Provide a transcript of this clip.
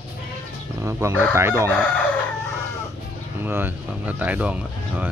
Đó, phần để tải đòn đó. Đúng rồi, phần để tải đòn đó. Rồi.